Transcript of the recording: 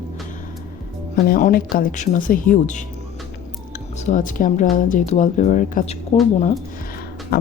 মানে অনেক কালেকশন আছে, হিউজ। সো আজকে আমরা যেহেতু ওয়ালপেপারের কাজ করব না,